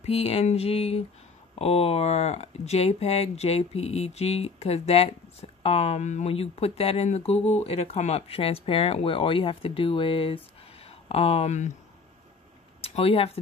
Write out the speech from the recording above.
PNG or JPEG, JPEG, because that's when you put that in the Google, it'll come up transparent, where all you have to do is